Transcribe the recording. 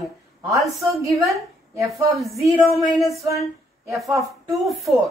Also given f of 0 minus 1, f of 2 4.